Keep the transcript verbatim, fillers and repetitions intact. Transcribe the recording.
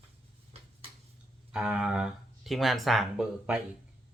อ่า ทีมงานสั่งเบิกไปอีก